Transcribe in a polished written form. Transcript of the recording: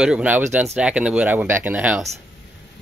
When I was done stacking the wood, I went back in the house.